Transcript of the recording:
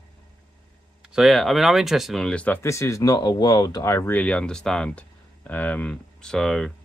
So yeah, I mean, I'm interested in all this stuff. This is not a world that I really understand. So.